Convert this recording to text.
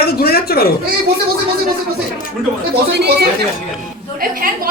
এত দূরে যাচ্ছ কেন? এই বসে বসে বসে বসে বসে, এই বসে বসে। এই ফ্যান।